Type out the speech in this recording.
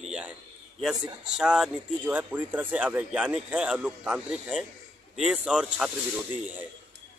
लिया है। यह शिक्षा नीति जो है पूरी तरह से अवैज्ञानिक है, अलोकतांत्रिक है, देश और छात्र विरोधी है।